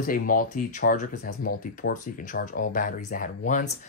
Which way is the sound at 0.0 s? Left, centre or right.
Left.